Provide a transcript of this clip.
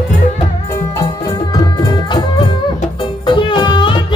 (no speech)